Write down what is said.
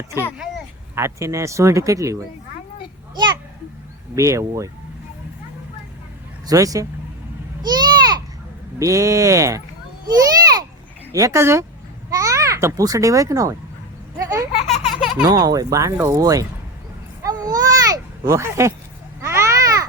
હાથી. હાથીને સૂંઢ કેટલી હોય? એક. બે હોય. જોઈશે? બે. એક જ હોય? તો પૂંછડી હોય કે ન હોય? ન હોય, બાંડો હોય. હોય. હોય. હા.